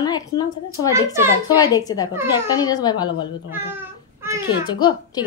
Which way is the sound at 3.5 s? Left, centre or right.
Centre.